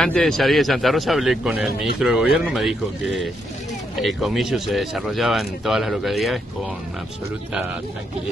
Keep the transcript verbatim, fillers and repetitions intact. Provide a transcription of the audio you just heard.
Antes de salir de Santa Rosa hablé con el ministro de Gobierno, me dijo que el comicio se desarrollaba en todas las localidades con absoluta tranquilidad.